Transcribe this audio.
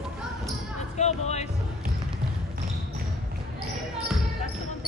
Let's go, boys. That's the one thing.